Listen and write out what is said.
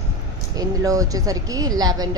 ఇందులో వచ్చేసరికి లావెండర్.